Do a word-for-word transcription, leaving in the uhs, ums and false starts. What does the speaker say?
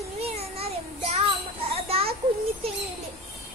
വീണെന്നറിയാം. ദാ കുഞ്ഞി തെങ്ങില്.